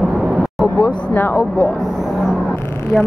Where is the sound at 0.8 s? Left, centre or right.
Left.